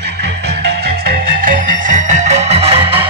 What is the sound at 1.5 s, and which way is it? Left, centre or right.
Music, right.